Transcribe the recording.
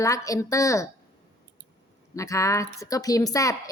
ลักษณ์ enter นะคะ ก็พิมพ์ Z.